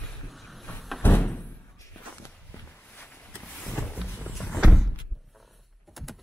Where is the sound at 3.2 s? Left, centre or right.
Left.